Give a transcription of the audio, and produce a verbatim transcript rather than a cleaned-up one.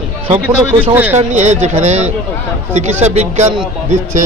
সম্পূর্ণ কুসংস্কার নিয়ে যেখানে চিকিৎসা বিজ্ঞান দিচ্ছে।